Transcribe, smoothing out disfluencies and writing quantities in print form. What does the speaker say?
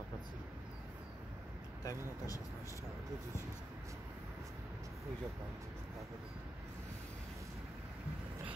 Pracuję. Ta minuta 16, ale dzieci. Pójdzie pani.